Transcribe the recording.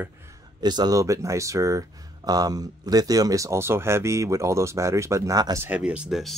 It's a little bit nicer. Lithium is also heavy with all those batteries, but not as heavy as this.